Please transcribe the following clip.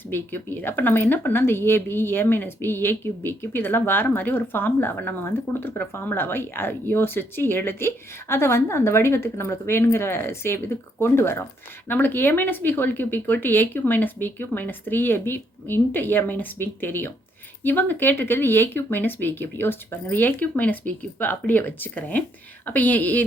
B cube. அப்போ நம்ம என்ன பண்ணோம்? அந்த ab, a minus b, a cube, b cube இதெல்லாம் வர மாதிரி ஒரு ஃபார்முலாவை நம்ம வந்து கொடுத்துருக்குற ஃபார்முலாவை யோசித்து எழுதி அதை வந்து அந்த வடிவத்துக்கு நம்மளுக்கு வேணுங்கிற சேவ் இதுக்கு கொண்டு வரோம். நம்மளுக்கு a minus b whole cube equal to a cube minus b cube minus 3ab into a minus b தெரியும். இவங்க கேட்டிருக்கிறது a cube minus b cube. யோசிச்சு பாருங்க. A cube minus b cube அப்படியே வச்சுக்கிறேன். அப்போ.